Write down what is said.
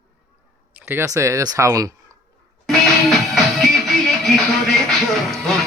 ঠিক আছে, এই যে সাউন্ড। কি দিয়ে কি করেছো?